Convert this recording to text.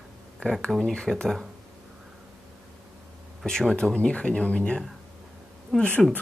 Как у них это? Почему это у них, а не у меня? Ну, все.